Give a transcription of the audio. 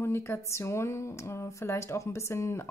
Kommunikation, vielleicht auch ein bisschen